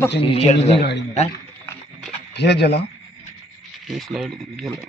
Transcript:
नीचे, नीचे गाड़ी में। हैं? फिर जला। इस लाइट जला।